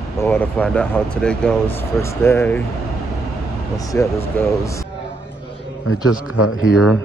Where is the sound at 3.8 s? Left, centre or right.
Centre.